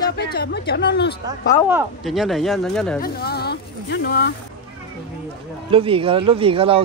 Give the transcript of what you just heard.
Ces nyob ntawm, nyob ntawm. Lub vim ko los.